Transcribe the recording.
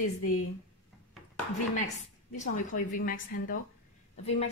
Is the VMAX. This one we call it VMAX handle. The VMAX.